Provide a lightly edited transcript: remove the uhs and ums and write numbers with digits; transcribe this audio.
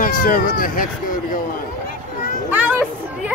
Not sure what the heck's going to go on. Alice!